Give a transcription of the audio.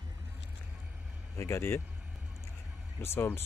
Regardez, nous sommes